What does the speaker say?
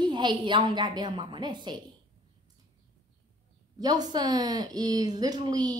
He hate his own goddamn mama. That's sad. Your son is literally